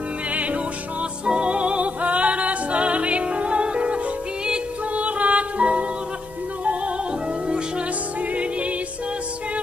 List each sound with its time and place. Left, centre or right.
0.3 s music: right
8.4 s music: right